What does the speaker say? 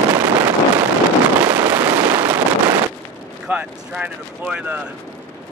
Cut. It's trying to deploy the